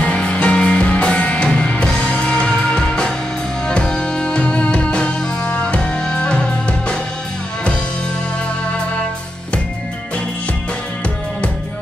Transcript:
(no speech)